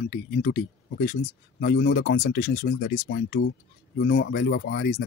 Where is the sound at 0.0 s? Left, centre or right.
Left.